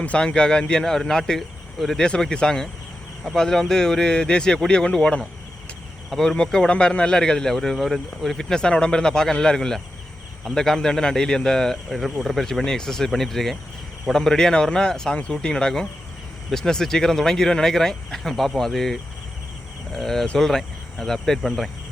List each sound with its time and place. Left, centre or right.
0.0 s speech: left; by 2.0 s centre
2.0 s speech: centre
8.4 s speech: centre